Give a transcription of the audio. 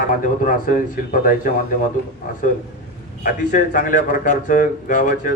माध्यमातून असेल, शिल्पाताईच्या माध्यमातून असेल, अतिशय चांगल्या प्रकारचं गावाच्या.